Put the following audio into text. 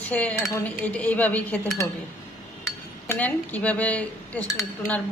এখন এইভাবেই খেতে হবে। নেন কিভাবে টেস্ট টোনার।